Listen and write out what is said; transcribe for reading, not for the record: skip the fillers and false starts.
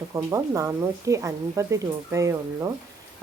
എടുക്കുമ്പോൾ 450 രൂപയേ ഉള്ളൂ.